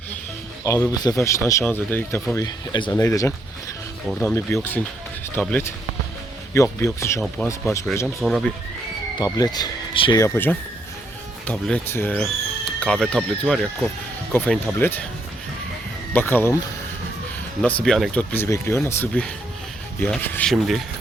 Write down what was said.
Abi bu sefer Steinschanze'de ilk defa bir eczaneye gideceğim. Oradan bir Bioksin tablet. Yok, Bioksin şampuan sipariş vereceğim. Sonra bir tablet şey yapacağım. Tablet, kahve tableti var ya, kofein tablet. Bakalım nasıl bir anekdot bizi bekliyor, nasıl bir yer. Şimdi.